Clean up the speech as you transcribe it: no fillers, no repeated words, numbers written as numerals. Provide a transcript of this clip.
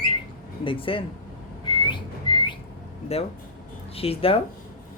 দেখছেন? দাও, শীষ দাও।